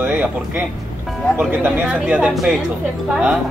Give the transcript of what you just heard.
De ella. ¿Por qué? Porque también sentía despecho. ¿Ah?